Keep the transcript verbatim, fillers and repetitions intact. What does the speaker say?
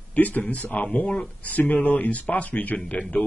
Distance are more similar in sparse region than those.